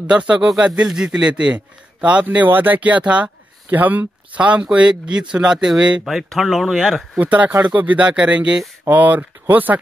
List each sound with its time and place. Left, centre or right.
0.0 s a man's voice: centre
6.0 s speech: centre
7.2 s a man's voice: centre